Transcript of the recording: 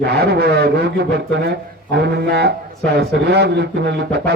ಯಾರು ರೋಗಿ ಬರ್ತಾನೆ ಅವನನ್ನ ಸರಿಯಾದ ರೀತಿಯಲ್ಲಿ ತಪಾಸಣೆ.